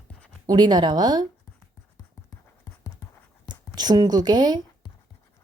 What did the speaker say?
우리나라와 중국의